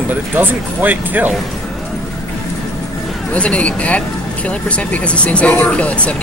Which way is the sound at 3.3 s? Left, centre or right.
Centre.